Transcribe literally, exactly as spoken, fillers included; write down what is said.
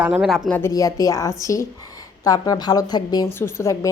জানাবেন, আপনাদের ইয়াতে আছি। তা আপনারা ভালো থাকবেন, সুস্থ থাকবেন।